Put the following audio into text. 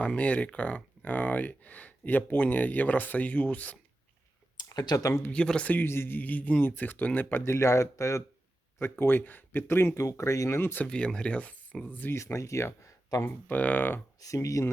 Америка, Японія, Євросоюз. Хоча там в Євросоюзі єдиниці, хто не поділяє такої підтримки України, ну, це Венгрія, звісно, є там в сім'ї.